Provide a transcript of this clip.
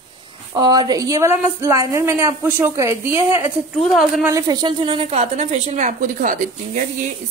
और ये वाला लाइनर मैंने आपको शो कर दिया है। अच्छा, 2000 वाले फेशियल जिन्होंने कहा था ना, फेशियल मैं आपको दिखा देती हूँ यार। ये।